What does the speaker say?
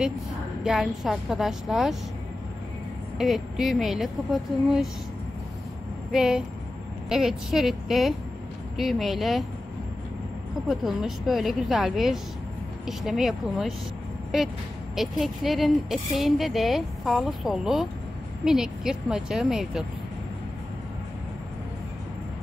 Gelmiş arkadaşlar. Evet, düğmeyle kapatılmış ve evet, şeritte düğmeyle kapatılmış, böyle güzel bir işleme yapılmış. Evet, eteklerin eteğinde de sağlı sollu minik yırtmacı mevcut.